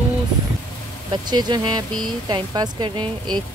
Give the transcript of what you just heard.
बच्चे जो हैं अभी टाइम पास कर रहे हैं। एक।